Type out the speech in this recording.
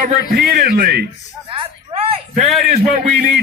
Repeatedly. That is what we need.